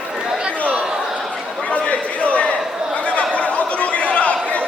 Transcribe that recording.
상대방 무릎 못 들어오게 해라.